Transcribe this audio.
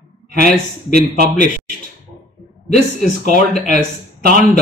has been published. This is called as Tandav.